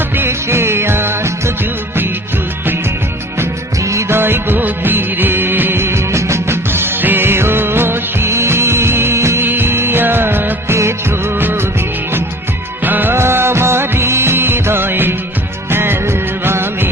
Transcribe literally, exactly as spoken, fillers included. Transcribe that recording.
সে আসতো চুপি চুপি হৃদয় গভীরে, প্রেয়সী আঁকে ছবি আমার হৃদয়ে অ্যালবামে।